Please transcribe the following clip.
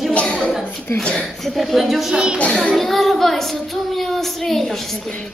Сідай, сідай. Надюша, Не нарывайся, а то у меня настроение сейчас.